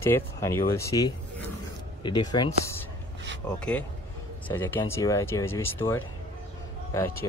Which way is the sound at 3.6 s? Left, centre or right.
Centre.